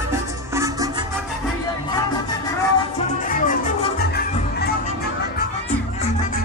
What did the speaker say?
DJ Rosario.